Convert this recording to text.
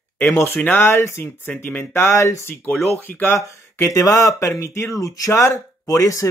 Emocional, sentimental, psicológica, que te va a permitir luchar por ese